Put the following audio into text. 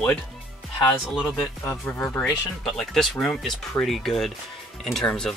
Wood has a little bit of reverberation, but like this room is pretty good in terms of